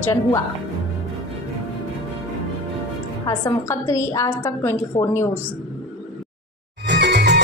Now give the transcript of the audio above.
हुआ। हसम खत्री, आज तक 24 न्यूज़।